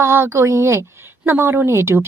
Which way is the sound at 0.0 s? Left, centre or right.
Right.